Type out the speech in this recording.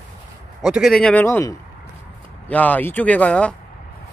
어떻게 되냐면은, 야, 이쪽에 가야.